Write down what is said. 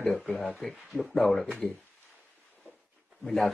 Được là cái lúc đầu là cái gì. Mình đào.